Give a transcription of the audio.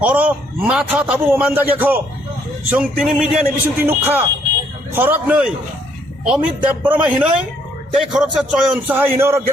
Oro matha tabuk manjakya kho. Chwng tini media ni bisingtwi nukha, khoroknwi Amit Debbarma hinwi tei khoroksa Chayan Saha hinwi oro.